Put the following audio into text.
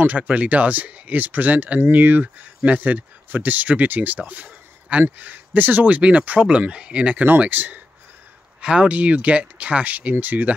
Contract really does is present a new method for distributing stuff. And this has always been a problem in economics. How do you get cash into the